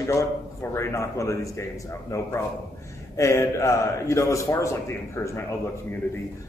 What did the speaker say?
Going, I've already knocked one of these games out, no problem. And, you know, as far as like the encouragement of the community,